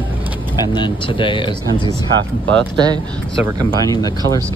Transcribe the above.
And then today is Kenzie's half birthday, so we're combining the color scheme.